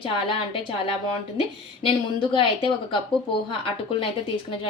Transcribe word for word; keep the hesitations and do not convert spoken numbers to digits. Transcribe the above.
చాలా అంటే చాలా బాగుంటుంది. నేను ముందుగా అయితే ఒక కప్పు పోహా అటుకులను అయితే తీసుకుని.